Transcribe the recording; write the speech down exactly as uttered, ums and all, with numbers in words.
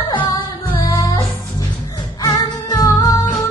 I'm blessed and know.